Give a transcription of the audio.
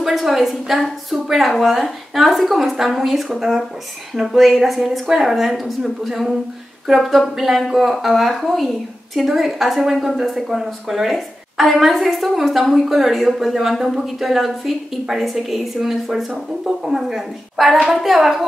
Súper suavecita, súper aguada. Nada más que como está muy escotada, pues no pude ir así a la escuela, ¿verdad? Entonces me puse un crop top blanco abajo y siento que hace buen contraste con los colores. Además esto, como está muy colorido, pues levanta un poquito el outfit y parece que hice un esfuerzo un poco más grande. Para la parte de abajo